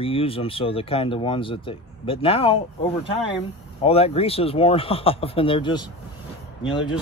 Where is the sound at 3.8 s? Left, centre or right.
Centre.